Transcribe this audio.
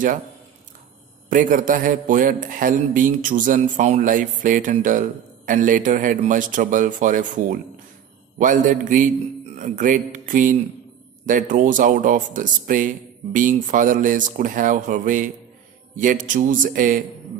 Pray करता है poet, Helen being chosen found life flat and dull and later had much trouble for a fool. While that great, great queen that rose out of the spray, being fatherless could have her way, yet choose a